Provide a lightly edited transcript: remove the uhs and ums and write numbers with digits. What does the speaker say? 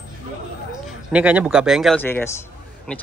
Ini kayaknya buka bengkel sih guys. Ini.